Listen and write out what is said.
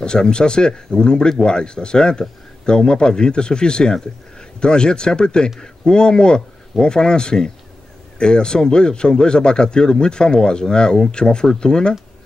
Tá certo? Não precisa ser o número iguais, tá certo? Então uma para 20 é suficiente. Então a gente sempre tem. Como, vamos falar assim, são dois abacateiros muito famosos, né? Um que chama Fortuna.